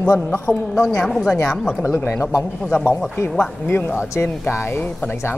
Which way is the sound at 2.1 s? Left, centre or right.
Left.